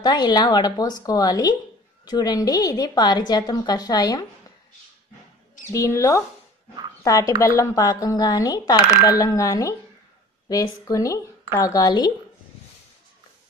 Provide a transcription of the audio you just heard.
ఇలా వడపోసుకోవాలి. చూడండి, ఇది పారిజాతం కషాయం. దీనిలో తాటి బెల్లం పాకం కానీ తాటి బెల్లం కానీ వేసుకుని తాగాలి.